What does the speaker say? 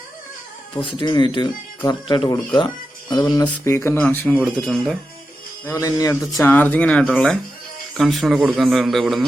Positive negative കറക്റ്റായിട്ട് കൊടുക്കുക. അതേപോലെ തന്നെ സ്പീക്കറിന്റെ കണക്ഷനും കൊടുത്തിട്ടുണ്ട്. അതേപോലെ ഇനി അടുത്ത് ചാർജിങ്ങിനായിട്ടുള്ള കണക്ഷൻ കൂടെ കൊടുക്കേണ്ടതുണ്ട് ഇവിടുന്ന്.